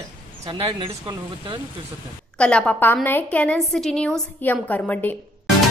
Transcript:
ಚೆನ್ನಾಗಿ ನಡೆಸಿಕೊಂಡು ಹೋಗುತ್ತೇವೆ ಎಂದು ತಿಳಿಸುತ್ತೇನೆ. Kalappa Pamnaik, KNN city news, Yamkarmaddi.